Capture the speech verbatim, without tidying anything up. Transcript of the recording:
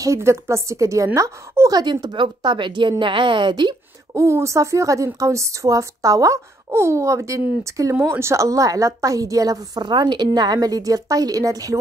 نحيد داك البلاستيكه ديالنا وغادي نطبعوا بالطابع ديالنا عادي وصافي. غادي نبقاو نستفوها في الطاوه وغادي نتكلموا ان شاء الله على الطهي ديالها في الفران، لأن عملية ديال الطهي، لأن هاد الحلوة.